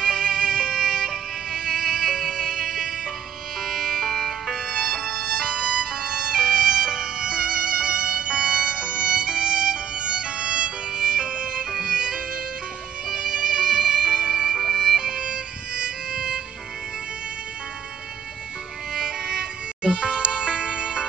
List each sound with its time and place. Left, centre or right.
0.0 s music: right
3.6 s music: centre
5.4 s music: right
14.6 s music: centre; by 16.3 s right
18.9 s music: right